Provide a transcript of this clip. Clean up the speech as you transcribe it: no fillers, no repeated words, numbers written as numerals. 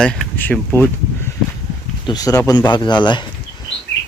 शिंपूत दुसरा पण भाग झाला आहे.